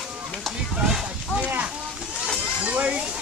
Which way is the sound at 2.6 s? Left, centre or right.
Right.